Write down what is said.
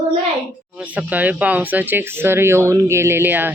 सकाळी पावसाचे एक सर येऊन गेलेले आहे.